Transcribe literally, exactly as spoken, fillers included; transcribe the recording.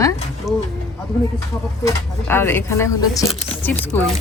হ্যাঁ, আর এখানে হলো চিপস। চিপস কই?